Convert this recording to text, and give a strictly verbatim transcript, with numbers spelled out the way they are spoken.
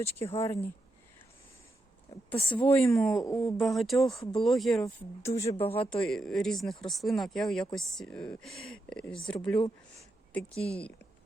Гарні. По-своєму, у багатьох блогерів дуже багато різних рослинок. Я якось е, зроблю такий.